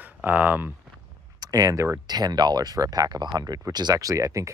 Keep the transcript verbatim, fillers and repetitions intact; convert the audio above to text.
Um, and they were ten dollars for a pack of a hundred, which is actually, I think,